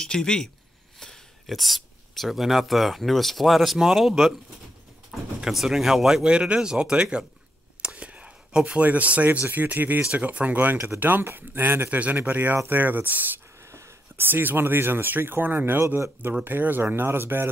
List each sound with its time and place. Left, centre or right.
0.0 s speech: centre
1.5 s speech: centre
6.2 s speech: centre
7.8 s whispering: right
8.8 s speech: right
11.9 s speech: right